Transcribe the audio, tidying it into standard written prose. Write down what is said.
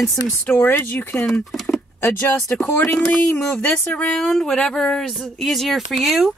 And some storage. You can adjust accordingly, move this around, whatever is easier for you.